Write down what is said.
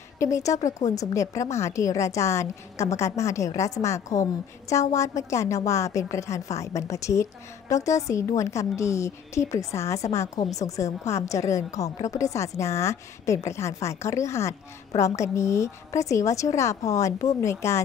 โดยมีเจ้าประคุณสมเด็จพระมหาธีราจารย์ กรรมการมหาเถรสมาคม เจ้าวาดวัดยานนาวาเป็นประธานฝ่ายบรรพชิต ดร.ศรีนวลคำดี ที่ปรึกษาสมาคมส่งเสริมความเจริญของพระพุทธศาสนา เป็นประธานฝ่ายคฤหัสถ์พร้อมกันนี้ พระศรีวชิราภรณ์ผู้อำนวยการ